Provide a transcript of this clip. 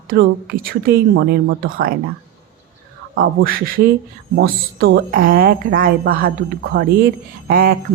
কিছুতেই মনের মতো হয় না। অবশেষে মস্ত এক রায়বাহাদুর ঘরের এক।